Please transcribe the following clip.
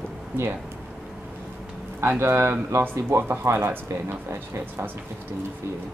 Yeah. And lastly, what have the highlights been of Educate 2015 for you?